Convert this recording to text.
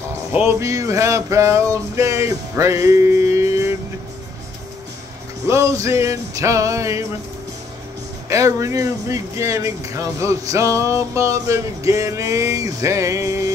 I hope you have found a friend. Closing time. Every new beginning comes with some other beginning's end.